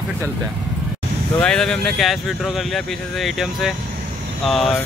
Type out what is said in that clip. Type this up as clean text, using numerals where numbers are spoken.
फिर चलते हैं। तो गाइस अभी हमने कैश विड्रॉ कर लिया पीछे से ATM से, और।